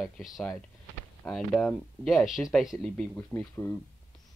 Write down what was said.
Turkish side. And yeah, she's basically been with me through.